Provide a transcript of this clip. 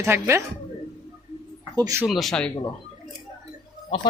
থাকবে। খুব সুন্দর শাড়িগুলো। অফার।